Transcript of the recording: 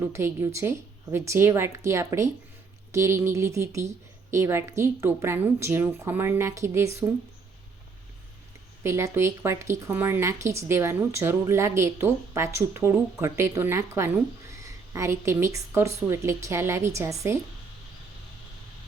થઈ ગયું છે. હવે જે વાટકી આપણે કેરીની લીધી હતી એ વાટકી ટોપરાનું ઝીણું ખમણ નાખી દઈશું. પહેલાં તો એક વાટકી ખમણ નાખી જ દેવાનું, જરૂર લાગે તો પાછું થોડું ઘટે તો નાખવાનું. આ રીતે મિક્સ કરશું એટલે ખ્યાલ આવી જશે.